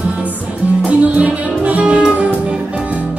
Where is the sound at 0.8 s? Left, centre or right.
Right.